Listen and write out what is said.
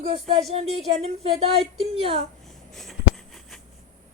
Göstereceğim diye kendimi feda ettim ya.